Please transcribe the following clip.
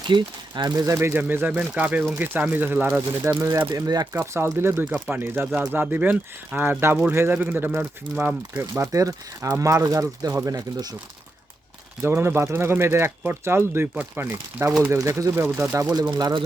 কি measurement cup এবং কি চামিচ আছে লাড়ার জন্য। এটা আপনি 1 কাপ চাল দিলে 2 কাপ পানি, যা যা যা দিবেন ডাবল হয়ে যাবে, কিন্তু এটা আপনার ভাতের মার গালতে হবে না। কিন্তু দর্শক, যখন আপনি ভাত রান্না করবেন, এটা 1 পট চাল 2 পট পানি ডাবল দেবে, দেখে ডাবল এবং লাড়ার।